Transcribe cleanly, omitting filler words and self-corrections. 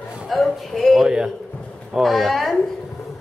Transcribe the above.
Okay. Oh yeah. Oh yeah.